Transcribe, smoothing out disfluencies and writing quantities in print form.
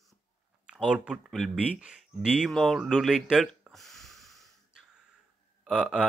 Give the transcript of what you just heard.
Output will be demodulated.